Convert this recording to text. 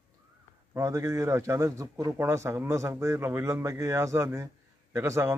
पूण आतां कितें केलें, अचानक झूप करून कोणाक न सांगता वयल्यान मागीर हें आसा न्ही, हेका सांगून.